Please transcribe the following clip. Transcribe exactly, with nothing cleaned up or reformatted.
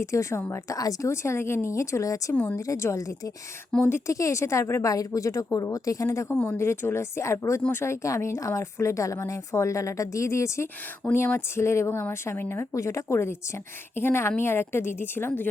দ্বিতীয় সোমবার। তো আজকেও ছেলেকে নিয়ে চলে যাচ্ছি মন্দিরে জল দিতে। মন্দির থেকে এসে তারপরে বাড়ির পুজোটা করবো। তো এখানে দেখো মন্দিরে চলে এসেছি, আর পুরোহিত মশাইকে আমি আমার ফুলের ডালা মানে ফল ডালাটা দিয়ে দিয়েছি। উনি আমার ছেলের এবং আমার স্বামীর নামে পুজোটা করে দিচ্ছেন। এখানে আমি আর একটা দিদি ছিলাম, দুজন।